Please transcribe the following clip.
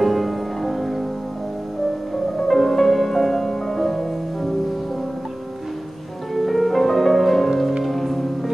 (no speech)